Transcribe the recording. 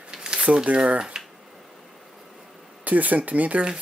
So they are 2 centimeters.